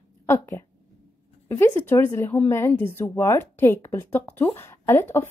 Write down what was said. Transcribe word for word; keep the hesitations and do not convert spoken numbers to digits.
Okay، visitors اللي هم عندي الزوار، take بيلتقطوا a lot of.